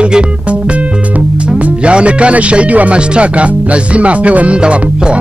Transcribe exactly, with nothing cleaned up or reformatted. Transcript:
Ĩngĩ. Yaonekana shahidi wa mashtaka lazima apewe muda wa kupoa.